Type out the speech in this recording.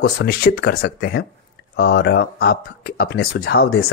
को सुनिश्चित कर सकते हैं और आप अपने सुझाव दे सकते।